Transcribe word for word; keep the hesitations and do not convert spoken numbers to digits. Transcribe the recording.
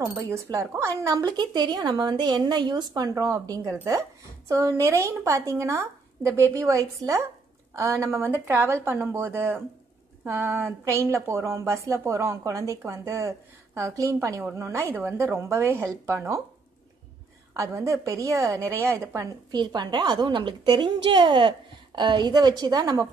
ரொம்ப யூஸ்ஃபுல்லாக இருக்கும். அண்ட் நம்மளுக்கே தெரியும் நம்ம வந்து என்ன யூஸ் பண்ணுறோம் அப்படிங்கிறது. ஸோ நிறைன்னு பார்த்தீங்கன்னா இந்த பேபி வைப்ஸில் நம்ம வந்து ட்ராவல் பண்ணும்போது, ட்ரெயினில் போகிறோம், பஸ்ஸில் போகிறோம், குழந்தைக்கு வந்து க்ளீன் பண்ணி விடணுன்னா இது வந்து ரொம்பவே ஹெல்ப் பண்ணும். அது வந்து பெரிய நிறையா இது பண் ஃபீல் பண்ணுறேன். அதுவும் நம்மளுக்கு தெரிஞ்ச இதை வச்சு தான் நம்ம.